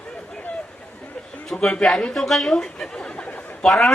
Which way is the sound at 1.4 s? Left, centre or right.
Centre.